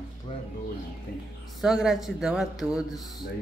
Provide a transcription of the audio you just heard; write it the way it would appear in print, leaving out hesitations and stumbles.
Tu é doido, tem. Só gratidão a todos.